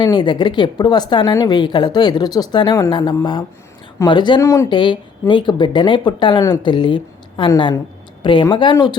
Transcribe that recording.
నీ దగ్గరికి ఎప్పుడు వస్తానని 1000 కళ్ళతో ఎదురు చూస్తానే ఉన్నానమ్మా. మరుజన్ముంటే నీకు బిడ్డనై పుట్టాలను తల్లి అన్నాను. ప్రేమగా నువ్వు.